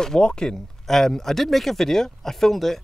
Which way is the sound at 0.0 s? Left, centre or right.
Centre.